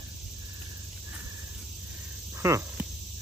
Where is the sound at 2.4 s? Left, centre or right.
Centre.